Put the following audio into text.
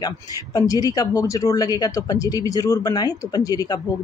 पंजीरी का भोग जरूर लगेगा, तो पंजीरी भी ज़रूर बनाएं, तो पंजीरी का भोग।